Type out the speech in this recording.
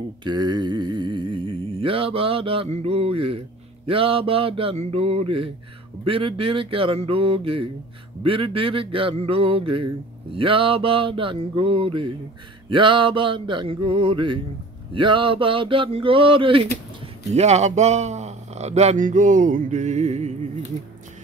Okay. Yabba da do yeah. Yabba da do de. Biddy diddy got a doge. Biddy diddy got a doge. Yabba da go de. Yabba da go de. Yabba da go de. Yabba da go de.